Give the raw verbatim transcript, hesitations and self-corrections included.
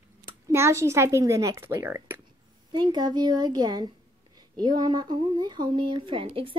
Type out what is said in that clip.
Now she's typing the next lyric. Think of you again. You are my only homie and friend. Exactly.